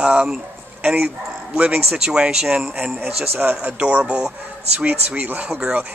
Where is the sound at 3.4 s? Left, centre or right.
Right; by 4.9 s centre.